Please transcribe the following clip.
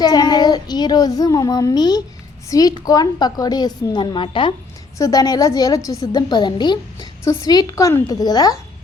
Channel. ఈరోజు మా mummy sweet corn pakodi వేస్తుందన్నమాట. So దాన్ని ఎలా చేయాలో చూసిద్దాం పదండి. So sweet corn ఉంటుంది కదా,